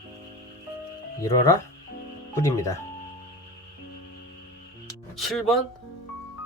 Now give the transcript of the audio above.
일어라 뿌립니다. 7번.